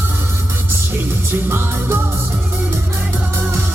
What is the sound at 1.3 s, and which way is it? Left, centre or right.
Music, right.